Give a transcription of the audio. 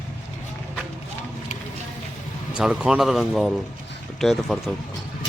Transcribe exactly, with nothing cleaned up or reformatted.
ঝাড়খণ্ড আর বেঙ্গল, এটাই তো পার্থক্য।